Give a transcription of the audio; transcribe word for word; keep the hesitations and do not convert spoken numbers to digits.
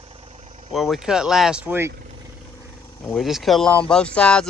Where we cut last week. And we just cut along both sides.